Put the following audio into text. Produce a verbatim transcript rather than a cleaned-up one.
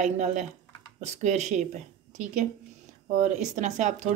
Diagonal है और square shape है, ठीक है। और इस तरह से आप थोड़ी।